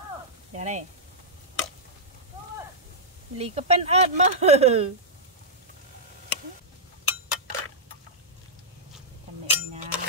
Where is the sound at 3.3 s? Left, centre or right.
Centre.